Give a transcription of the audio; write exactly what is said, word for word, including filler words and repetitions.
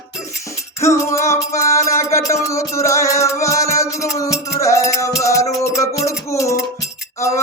అమ్మా, నా కట్టము చూతురాయవ్వా, నా సుఖము చూతురాయవ్వా, నువ్వు ఒక కొడుకు.